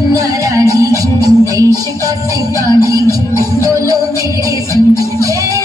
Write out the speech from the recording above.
राही हूँ, देश का सिपाही हूँ, बोलो मेरे संग। जय।